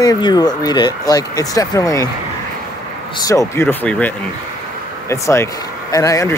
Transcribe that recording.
Any of you read it, like, it's definitely so beautifully written. It's like, and I understand.